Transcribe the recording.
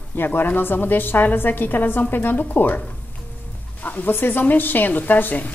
E agora nós vamos deixar elas aqui que elas vão pegando cor. Vocês vão mexendo, tá, gente?